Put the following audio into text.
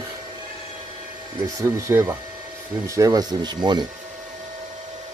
ל-27, 27, 28.